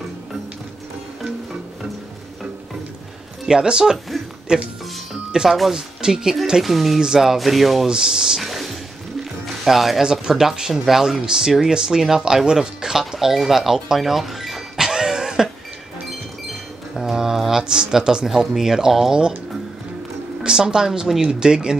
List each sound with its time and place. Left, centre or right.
3.4 s speech: centre
6.6 s speech: centre
7.9 s speech: centre
8.5 s music: centre
9.7 s speech: centre
13.8 s a sound: centre
14.9 s cough: centre
16.9 s speech: centre
20.4 s speech: centre